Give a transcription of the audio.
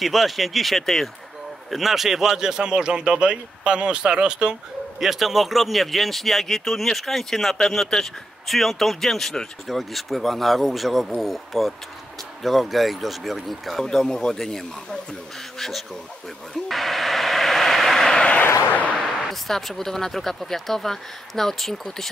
I właśnie dzisiaj tej naszej władzy samorządowej, panom starostom, jestem ogromnie wdzięczny, jak i tu mieszkańcy na pewno też czują tą wdzięczność. Z drogi spływa na rów, z rowu pod drogę i do zbiornika. W domu wody nie ma, już wszystko odpływa. Została przebudowana droga powiatowa na odcinku